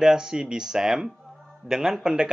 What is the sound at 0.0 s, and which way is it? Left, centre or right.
A man's voice, centre.